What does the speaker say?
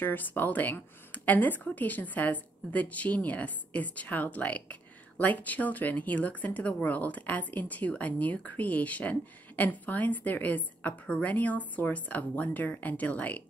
Spalding. And this quotation says, "The genius is childlike. Like children, he looks into the world as into a new creation and finds there is a perennial source of wonder and delight."